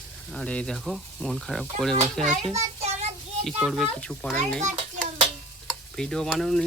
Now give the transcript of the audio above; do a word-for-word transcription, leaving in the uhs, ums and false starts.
আর এই দেখো মন খারাপ করে বসে আছে, কি করবে কিছু করার নেই। ভিডিও বানানো।